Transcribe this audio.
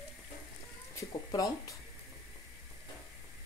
Ficou pronto.